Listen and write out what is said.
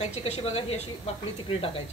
टाकायची कशी बघा, ही अशी वाकडी तिकडी टाकायची.